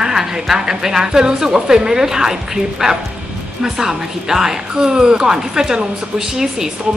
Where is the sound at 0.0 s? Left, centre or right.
Centre.